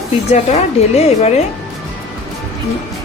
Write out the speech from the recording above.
পিৎজাটা ঢেলে এবারে।